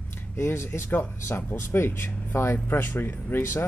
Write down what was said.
is it's got sample speech. If I press reset,